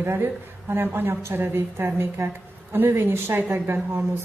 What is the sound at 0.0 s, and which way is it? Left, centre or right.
A woman's voice, right.